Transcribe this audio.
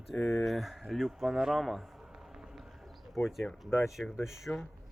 Люк панорама, потім датчик дощу.